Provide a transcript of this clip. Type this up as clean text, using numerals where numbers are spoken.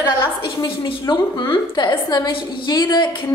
Da lasse ich mich nicht lumpen. Da ist nämlich jede